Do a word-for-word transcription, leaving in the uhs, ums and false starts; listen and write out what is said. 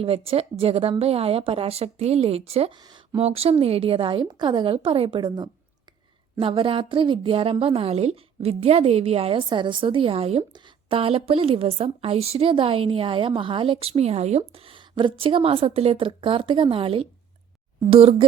വെച്ച് ജഗദംബയായ പരാശക്തിയിൽ ലയിച്ച് മോക്ഷം നേടിയതായും കഥകൾ പറയപ്പെടുന്നു. നവരാത്രി വിദ്യാരംഭ നാളിൽ വിദ്യാദേവിയായ സരസ്വതിയായും താലപ്പൊലി ദിവസം ഐശ്വര്യദായിനിയായ മഹാലക്ഷ്മിയായും വൃശ്ചിക മാസത്തിലെ തൃക്കാർത്തിക നാളിൽ ദുർഗ.